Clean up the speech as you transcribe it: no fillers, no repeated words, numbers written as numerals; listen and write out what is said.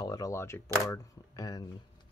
Call it a logic board, and